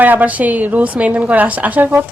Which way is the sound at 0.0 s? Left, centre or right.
Right.